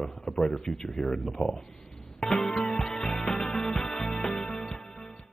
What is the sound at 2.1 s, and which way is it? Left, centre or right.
Music, centre.